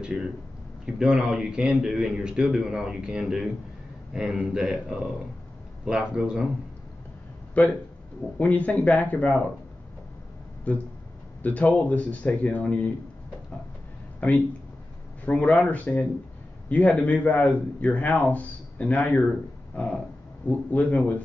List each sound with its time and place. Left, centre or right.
0.0 s speech: centre
8.4 s speech: centre
10.7 s a man's voice: centre
15.2 s a man's voice: centre